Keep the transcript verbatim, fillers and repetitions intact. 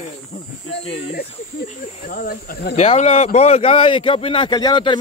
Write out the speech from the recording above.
¿Qué hizo? Diablo, vos, Gada, ¿qué opinas? Que el diablo terminó.